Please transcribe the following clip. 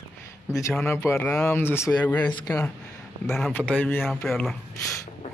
बिछौना पर आराम से सोया हुआ है। इसका दाना पताई भी यहाँ पे अलग।